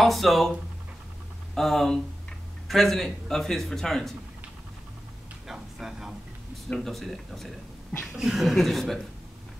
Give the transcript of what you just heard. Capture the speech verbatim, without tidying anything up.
Also, um, president of his fraternity. Alpha Phi Alpha. Don't, don't say that. Don't say that. Disrespectful.